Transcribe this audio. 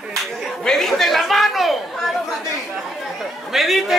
¡Me diste la mano! ¡Me diste